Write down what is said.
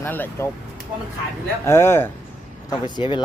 นั้นแหละจบ เพราะมันขาดอยู่แล้ว เออ ต้องไปเสียเวลา